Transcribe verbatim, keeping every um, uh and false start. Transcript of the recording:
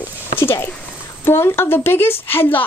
Today, one of the biggest headlines.